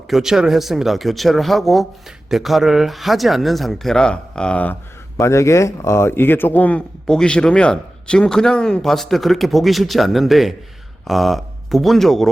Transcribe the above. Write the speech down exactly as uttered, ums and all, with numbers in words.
교체를 했습니다. 교체를 하고 데칼을 하지 않는 상태라 아, 만약에 어, 이게 조금 보기 싫으면 지금 그냥 봤을 때 그렇게 보기 싫지 않는데 아, 부분적으로.